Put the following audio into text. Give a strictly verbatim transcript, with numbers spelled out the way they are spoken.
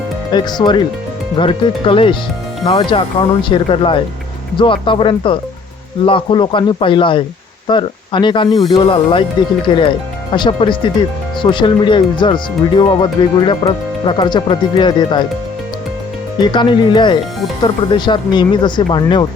एक्सवरील घर के कलेश नावाच्या अकाउंटवरून शेअर केला आहे, जो आत्तापर्यंत लाखो लोकांनी पाहिला आहे, तर अनेकांनी व्हिडिओला लाईक देखील केले आहे. अशा परिस्थितीत social media users व्हिडिओबाबत वेगवेगळ्या प्र प्रकारच्या प्रतिक्रिया देत आहेत. एकाने लिहिले आहे, उत्तर प्रदेशात नेहमीच असे भांडणे होत.